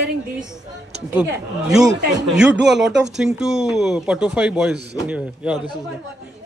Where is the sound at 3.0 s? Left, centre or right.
Centre.